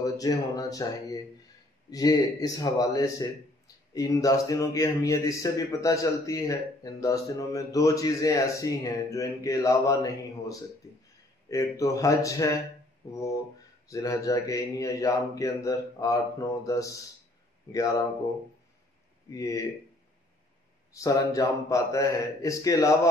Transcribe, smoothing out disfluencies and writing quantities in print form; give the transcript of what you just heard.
मुतवज्जे होना चाहिए। ये इस हवाले से इन 10 दिनों की अहमियत इससे भी पता चलती है। इन 10 दिनों में दो चीज़ें ऐसी हैं जो इनके अलावा नहीं हो सकती। एक तो हज है, वो ज़िलहज्जा के इन्हीं अय्याम के अंदर 8, 9, 10, 11 को ये सरंजाम पाता है। इसके अलावा।